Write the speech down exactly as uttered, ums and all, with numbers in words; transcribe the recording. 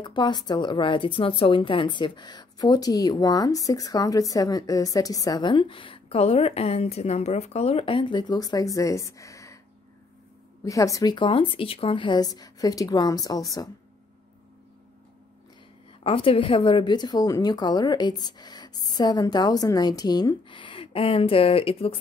Pastel red, it's not so intensive. forty-one six hundred thirty-seven color and number of color, and it looks like this. We have three cones, each cone has fifty grams also. After we have a very beautiful new color, it's seven thousand nineteen, and uh, it looks